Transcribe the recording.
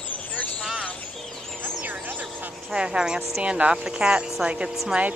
There's Mom. I'm here another puppy. They're having a standoff. The cat's like, it's my